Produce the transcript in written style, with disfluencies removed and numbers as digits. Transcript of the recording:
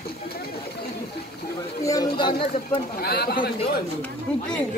Iya, rencana sepen.